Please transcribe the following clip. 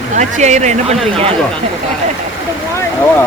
ஆட்சி ஆயிரம் என்ன பண்றீங்க?